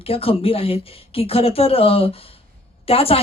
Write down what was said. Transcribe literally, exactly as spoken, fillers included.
इतक्या खंबीर आहेत की खरं तर अ, त्याच.